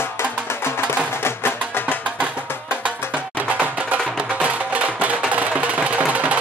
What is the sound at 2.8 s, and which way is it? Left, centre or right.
Music, right.